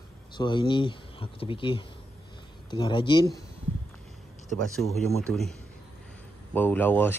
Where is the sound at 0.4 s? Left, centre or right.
Centre.